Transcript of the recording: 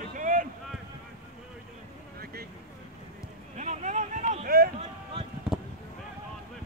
Man on, man on, man on!